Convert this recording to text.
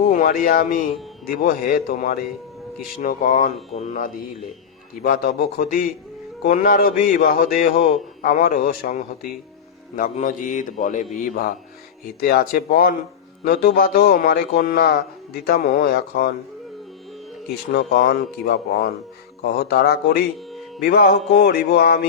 কুমারী আমি দিব হে তোমারে। কৃষ্ণ কন কন্যা দিলে কিবা তব ক্ষতি, কন্যার বিবাহ দেহ আমারও সংহতি। নগ্নজিৎ বলে বিবাহ হিতে আছে পণ, নতুবা তোমারে কন্যা দিতাম এখন। কৃষ্ণ কন কিবা পণ কহ তারা করি, বিবাহ করিব আমি।